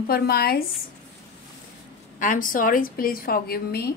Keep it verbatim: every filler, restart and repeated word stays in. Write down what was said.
Compromise. I am sorry, please forgive me.